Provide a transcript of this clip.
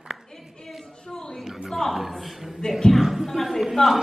It is truly thoughts that count. Somebody say thoughts.